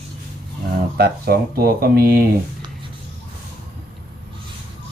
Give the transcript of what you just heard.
ตัดสองตัวก็มี